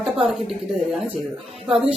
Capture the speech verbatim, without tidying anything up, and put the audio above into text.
വട്ടപ്പാറയ്ക്ക് ticket തരികയാണ് ചെയ്തത്. അപ്പൊ അതിന്.